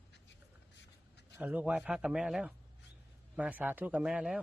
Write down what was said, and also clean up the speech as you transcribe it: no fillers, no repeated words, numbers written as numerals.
เอาลูกไหว้พระกับแม่แล้ว มาสาธุกับแม่แล้ว